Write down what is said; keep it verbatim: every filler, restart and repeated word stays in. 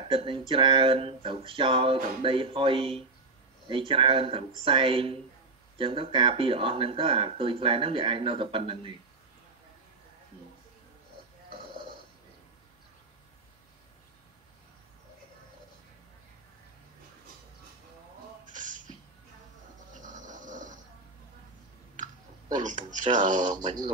ទិត្យនឹងច្រើន ត្រូវខ្យល់ ត្រូវដីហុយអីច្រើន ត្រូវផ្សែងអញ្ចឹងទៅ ការពីអស់ហ្នឹងទៅ អាកន្ទុយខ្លែងហ្នឹងវាអាចនៅតែប៉ុណ្្នឹងឯង។ លោកចាមិញ។